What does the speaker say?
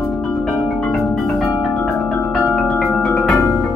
(no speech)